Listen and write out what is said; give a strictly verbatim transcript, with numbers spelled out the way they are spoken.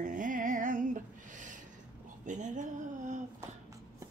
And open it up.